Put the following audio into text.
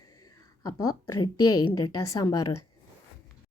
അപ്പോൾ റെഡി ആയിട്ടുണ്ട് കേട്ടോ സാമ്പാർ.